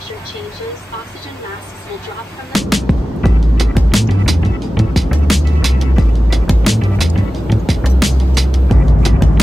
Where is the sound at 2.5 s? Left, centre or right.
Centre.